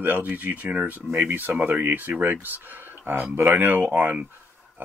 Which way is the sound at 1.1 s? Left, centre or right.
Right.